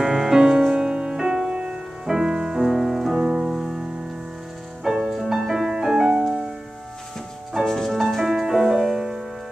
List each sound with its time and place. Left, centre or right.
0.0 s music: centre
4.8 s music: centre
7.6 s music: centre